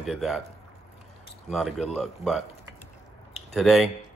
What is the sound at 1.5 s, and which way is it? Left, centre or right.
Speech, centre.